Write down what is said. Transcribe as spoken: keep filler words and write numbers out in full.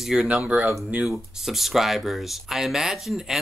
Your number of new subscribers. I imagine.